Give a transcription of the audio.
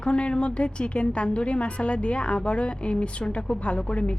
এখন এর মধ্যে চিকেন তান্দুরি মশলা দিয়ে আবারও এই মিশ্রণটা খুব ভালো করে মিক্স।